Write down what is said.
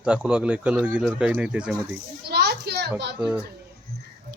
दाखवू लागले. कलर गिलर काही नाही त्याच्यामध्ये, फक्त.